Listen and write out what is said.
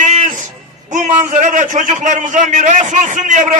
Bu manzara da çocuklarımıza miras olsun diye bırakacağız.